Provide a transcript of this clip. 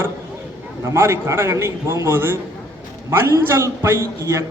இந்த மாதிரி கடை கண்ணிக்கு போகும்போது மஞ்சள் பை.